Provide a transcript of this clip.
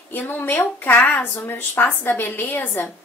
E no meu caso, meu espaço da beleza,